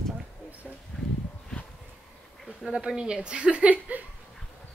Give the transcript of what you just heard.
И все. Их надо поменять.